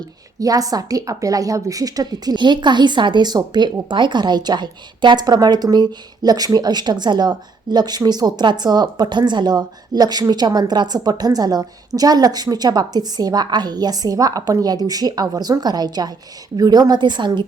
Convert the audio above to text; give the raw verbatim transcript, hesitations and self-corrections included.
यासाठी आपल्याला ह्या विशिष्ट तिथी हे काही साधे सोपे उपाय करायचे आहे. त्याचप्रमाणे तुम्ही लक्ष्मी अष्टक झालं, लक्ष्मी स्तोत्राचं पठण झालं, लक्ष्मीच्या मंत्राचं पठण झालं, ज्या लक्ष्मीच्या बाबतीत सेवा आहे या सेवा आपण या दिवशी आवर्जून करायच्या आहे. व्हिडिओमध्ये सांगितलं.